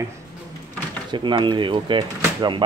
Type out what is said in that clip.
Chức năng thì ok, dòng.